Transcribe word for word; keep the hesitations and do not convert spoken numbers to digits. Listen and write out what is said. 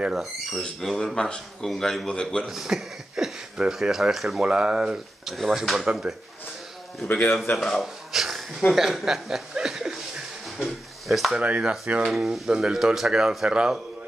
Mierda. Pues no duermas con un gallo en voz de cuerda. Pero es que ya sabes que el molar es lo más importante. Yo me quedo encerrado. Esta es la habitación donde el Tol se ha quedado encerrado.